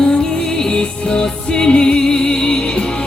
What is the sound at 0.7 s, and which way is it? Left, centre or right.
Music, left.